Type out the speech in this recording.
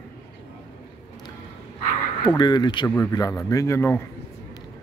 Pogledali, čemu je bila namenjeno.